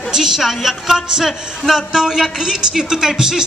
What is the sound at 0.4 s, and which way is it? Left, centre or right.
Speech, centre.